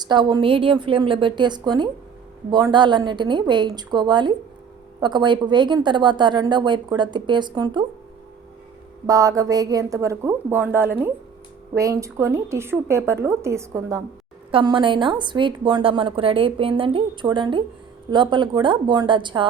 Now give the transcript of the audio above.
Stove medium ఫ్లేమ్లో పెట్టేసుకొని బోండాలన్నిటినీ వేయించుకోవాలి. ఒకవైపు వేగిన తర్వాత రెండో వైపు కూడా తిప్పేసుకుంటూ బాగా వేగేంత వరకు బోండాలని వేయించుకొని టిష్యూ పేపర్లో తీసుకుందాం. కమ్మనైన స్వీట్ బోండా మనకు రెడీ అయిపోయిందండి. చూడండి, లోపల కూడా బోండా చాలా.